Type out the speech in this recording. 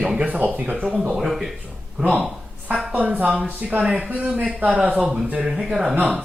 연결사가 없으니까 조금 더 어렵겠죠. 그럼 사건상 시간의 흐름에 따라서 문제를 해결하면.